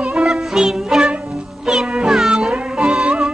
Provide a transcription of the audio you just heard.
得前因結舊。